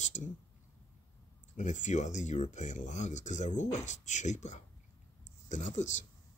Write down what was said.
And a few other European lagers, because they were always cheaper than others.